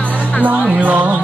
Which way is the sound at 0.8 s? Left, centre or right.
Right.